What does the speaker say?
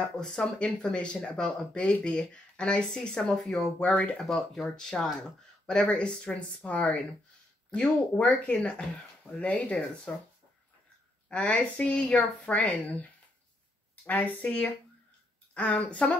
Some information about a baby, and I see some of you are worried about your child, whatever is transpiring. You working ladies, I see your friend. I see some of